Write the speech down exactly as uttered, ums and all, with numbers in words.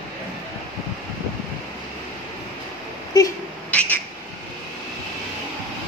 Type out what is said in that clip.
Ih.